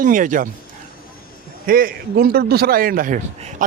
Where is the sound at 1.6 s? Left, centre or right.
Right.